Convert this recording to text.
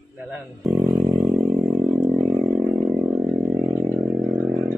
Dalang.